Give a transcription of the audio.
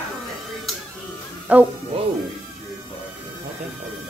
Oh. Whoa.